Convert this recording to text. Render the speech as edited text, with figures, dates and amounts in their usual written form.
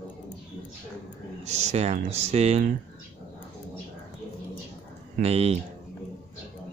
相信你。